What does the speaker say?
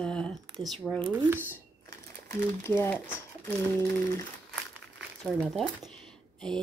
This rose. You get a, sorry about that, a